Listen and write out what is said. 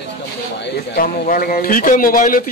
इसका मोबाइल का ये ठीक है, मोबाइल है।